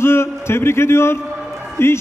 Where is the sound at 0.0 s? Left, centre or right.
Left.